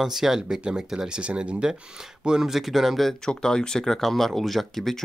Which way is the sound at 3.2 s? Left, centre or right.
Left.